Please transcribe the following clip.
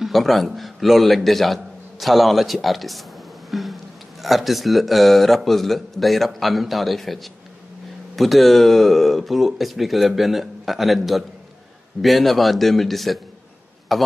Comprendre nga? Loolu rek déjà talent la ci artiste. Artiste la, rappeuse la, day rap en même temps day fecc. Pour expliquer la benn anecdote, bien avant 2017.